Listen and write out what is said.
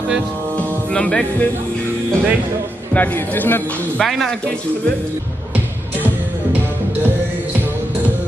Is. En dan backflip van deze naar die. Het is me bijna een keertje gelukt.